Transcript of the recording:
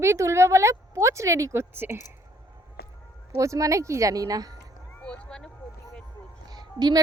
ছবি তুলবে বলে পোচ রেডি করছে। পোচ মানে কি জানি না, ডিমের।